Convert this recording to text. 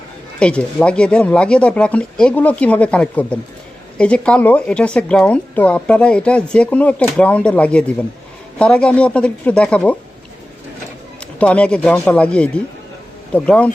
এই যে লাগিয়ে দিলাম। লাগিয়ে দেওয়ার পর এখন এগুলো কীভাবে কানেক্ট করবেন, এই যে কালো এটা হচ্ছে গ্রাউন্ড, তো আপনারা এটা যে কোনো একটা গ্রাউন্ডে লাগিয়ে দিবেন। তার আগে আমি আপনাদের একটু দেখাবো। তো আমি আগে গ্রাউন্ডটা লাগিয়ে দিই। তো গ্রাউন্ড।